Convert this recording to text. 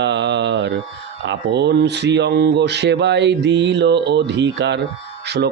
আপন শ্রীঅঙ্গ সেবায় দিল অধিকার। শ্লোক।